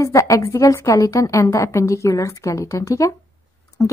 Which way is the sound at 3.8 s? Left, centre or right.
Left.